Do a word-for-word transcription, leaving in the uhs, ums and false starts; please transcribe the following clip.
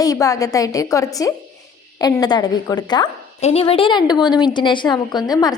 ഈ ഭാഗത്തായിട്ട് കുറച്ച് എണ്ണ തടവി കൊടുക്കാം. ഇനി ഇവിടെ രണ്ട് മൂന്ന് മിനിറ്റിന് ശേഷം നമുക്കൊന്ന് മറിച്ച്.